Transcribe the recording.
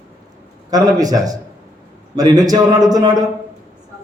కర్ణపిశాచి. మరి ఈయన వచ్చి ఎవరిని అడుగుతున్నాడు?